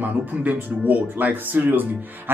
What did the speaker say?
And open them to the world. Like, seriously.